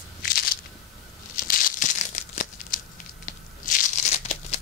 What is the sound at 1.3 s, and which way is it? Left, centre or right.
Crumpling, left.